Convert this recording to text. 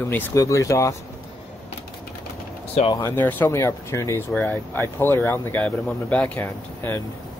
Too many squibblers off. So, and there are so many opportunities where I pull it around the guy, but I'm on my backhand, and